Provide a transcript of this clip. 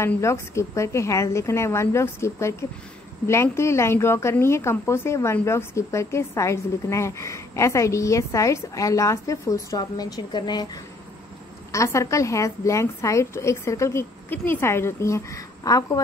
One block skip करके has लिखना है। One block skip करके ब्लैंक के लिए लाइन ड्रॉ करनी है कंपो से। One block skip करके साइड्स लिखना है, SIDES sides, and last पे full stop mention करना है। A circle has blank side, तो एक सर्कल की कितनी साइड होती हैं आपको?